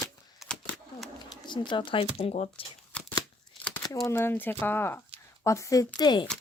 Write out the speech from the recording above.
진짜 다 이쁜 것 같아요. 이거는 제가 왔을 때.